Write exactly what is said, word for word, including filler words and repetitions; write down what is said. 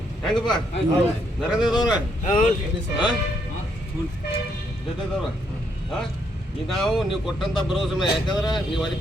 ಹೆಂಗಪ್ಪ ನರೇಂದ್ರದವ್ರ? ಹಾ, ಜೊತೆದವ್ರ? ಹಾ, ಈಗ ನಾವು ನೀವು ಕೊಟ್ಟಂತ ಭರವಸೆ ಮೇಲೆ, ಯಾಕಂದ್ರೆ ನೀವು.